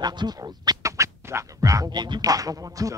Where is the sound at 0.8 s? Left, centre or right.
Right.